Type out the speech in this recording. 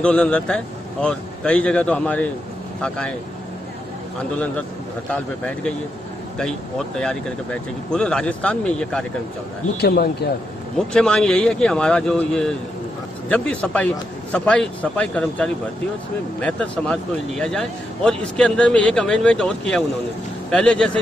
आंदोलनरत है और कई जगह तो हमारी शाखाएं आंदोलनरत हड़ताल पे बैठ गई है, कई और तैयारी करके बैठेगी। पूरे राजस्थान में ये कार्यक्रम चल रहा है। मुख्य मांग क्या है? मुख्य मांग यही है कि हमारा जो ये जब भी सफाई कर्मचारी भर्ती हो उसमें मेहतर समाज को ही लिया जाए। और इसके अंदर में एक अमेंडमेंट और किया उन्होंने, पहले जैसे।